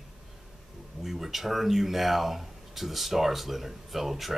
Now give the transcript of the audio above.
We return you now to the stars, Leonard, fellow